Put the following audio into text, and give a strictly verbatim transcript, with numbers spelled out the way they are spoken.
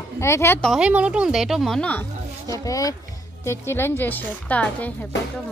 Ê thế tổ hết mà lúc trong để trong món nè, chị bé chị chỉ lên chơi sửa ta chị bé trong.